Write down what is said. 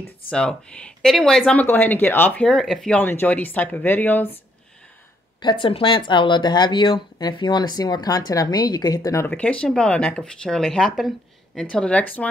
So anyways, I'm gonna go ahead and get off here. If y'all enjoy these type of videos, pets and plants, I would love to have you. And if you want to see more content of me, you can hit the notification bell and that could surely happen. Until the next one.